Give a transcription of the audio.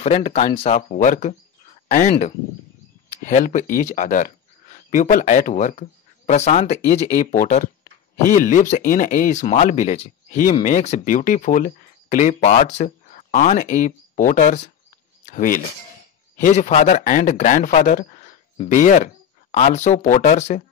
Different kinds of work and help each other. People at work. Prasant is a potter. He lives in a small village. He makes beautiful clay pots on a potter's wheel. His father and grandfather were also potters.